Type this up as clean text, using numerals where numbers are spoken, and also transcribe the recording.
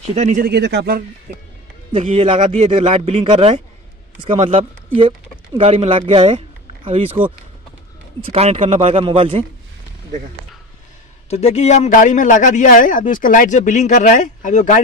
इधर नीचे देखिए, इधर कपलर देखिए ये लगा दिए, इधर लाइट ब्लिंक कर रहा है, इसका मतलब ये गाड़ी में लग गया है। अभी इसको कनेक्ट करना पड़ेगा मोबाइल से। देखा तो देखिए ये हम गाड़ी में लगा दिया है, अभी उसका लाइट जो ब्लिंक कर रहा है। अभी वो गाड़ी।